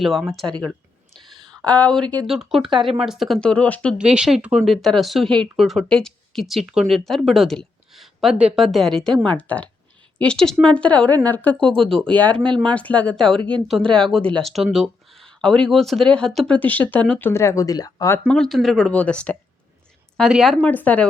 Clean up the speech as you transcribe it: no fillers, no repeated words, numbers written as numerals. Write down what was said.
ವಾಮಾಚಾರಿಗಳು. ಅವರಿಗೆ ದುಡ್ಡು ಕೊಟ್ಟು ಕಾರ್ಯ ಮಾಡಿಸ್ತಕ್ಕಂಥವ್ರು ಅಷ್ಟು ದ್ವೇಷ ಇಟ್ಕೊಂಡಿರ್ತಾರೆ, ಅಸೂಹ್ಯ ಇಟ್ಕೊಂಡು, ಹೊಟ್ಟೆ ಕಿಚ್ಚಿಟ್ಕೊಂಡಿರ್ತಾರೆ, ಬಿಡೋದಿಲ್ಲ. ಪದೇ ಪದೇ ಆ ರೀತಿಯಾಗಿ ಮಾಡ್ತಾರೆ. ಎಷ್ಟೆಷ್ಟು ಮಾಡ್ತಾರೆ ಅವರೇ ನರ್ಕಕ್ಕೆ ಹೋಗೋದು. ಯಾರ ಮೇಲೆ ಮಾಡಿಸ್ಲಾಗತ್ತೆ ಅವ್ರಿಗೇನು ತೊಂದರೆ ಆಗೋದಿಲ್ಲ ಅಷ್ಟೊಂದು. ಅವ್ರಿಗೆ ಹೋಲ್ಸಿದ್ರೆ 10% ತೊಂದರೆ ಆಗೋದಿಲ್ಲ. ಆತ್ಮಗಳು ತೊಂದರೆ ಕೊಡ್ಬೋದಷ್ಟೆ. ಆದರೆ ಯಾರು ಮಾಡಿಸ್ತಾರೆ?